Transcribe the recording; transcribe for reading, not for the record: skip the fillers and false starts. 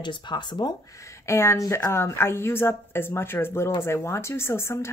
As possible. And I use up as much or as little as I want to. So sometimes